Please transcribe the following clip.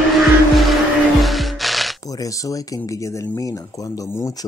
Por eso es que en Guillermina, cuando mucho.